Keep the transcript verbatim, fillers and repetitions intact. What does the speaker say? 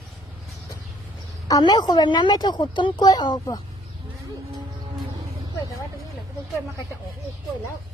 เอาแม่ขุดแบบนั้นแม่จะขุดต้นกล้วยออกบ่ ต้นกล้วยแต่ว่าตรงนี้แหละต้นกล้วยมันก็จะออกลูกกล้วยแล้ว